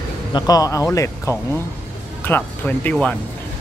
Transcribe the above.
แล้วก็ Outlet ของ Club 21